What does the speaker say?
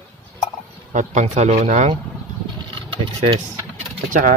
At pangsalo ng excess. At saka